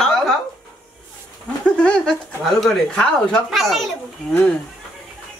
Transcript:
খাও খাও, ভালো করে খাও, সব খাও। হ্যাঁ।